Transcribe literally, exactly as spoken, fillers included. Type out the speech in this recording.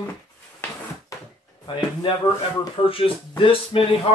I have never ever purchased this many hard.